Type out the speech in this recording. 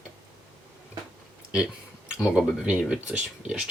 I mogłoby w niej być coś jeszcze.